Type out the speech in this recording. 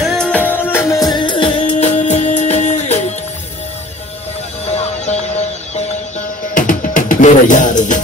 मेरा यार।